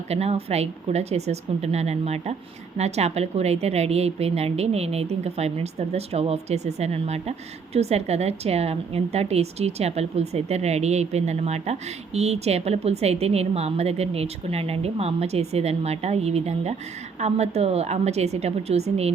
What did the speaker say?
పక్కన ఫ్రై కూడా చేసేసుకుంటున్నాను అనమాట. నా చేపల కూర అయితే రెడీ అయిపోయిందండి. నేనైతే ఇంకా 5 మినిట్స్ తర్వాత స్టవ్ ఆఫ్ చేసేసాను అనమాట. చూసారు కదా ఎంత టేస్టీ చేపల పులుసు అయితే రెడీ అయిపోయిందనమాట. ఈ చేపల పులుసు అయితే నేను మా అమ్మ దగ్గర నేర్చుకున్నానండి. మా అమ్మ చేసేదనమాట ఈ విధంగా. అమ్మ చేసేటప్పుడు చూసి నేను.